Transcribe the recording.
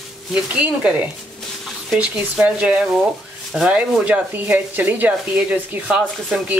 यकीन करें फ़िश की स्मेल जो है वो गायब हो जाती है, चली जाती है, जो इसकी ख़ास किस्म की।